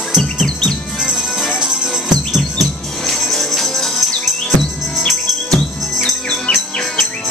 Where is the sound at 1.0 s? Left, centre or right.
Centre.